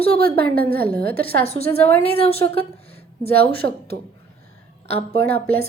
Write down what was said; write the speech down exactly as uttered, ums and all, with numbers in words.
सोबत भांडण झालं तर सासूच्या जवळ नाही जाऊ शकत? जाऊ शकतो. आपण आपल्या.